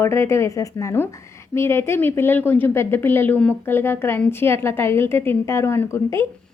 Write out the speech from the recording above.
Powder అయితే వేసేస్తున్నాను. మీరైతే మీ పిల్లలు కొంచెం పెద్ద పిల్లలు ముక్కలుగా క్రంచీ అట్లా తగిలితే తింటారు అనుకుంటే.